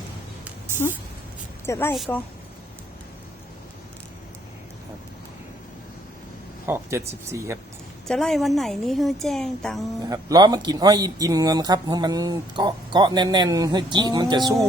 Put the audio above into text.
จะไล่ก่อ คอก 74 ครับ จะไล่วันไหนนี่หื้อแจ้งตัง นะครับ รอมันกิ๋นอ้อยอิ่มๆ ก่อนครับ หื้อมันเกาะแน่นๆ หื้อจิมันจะสู้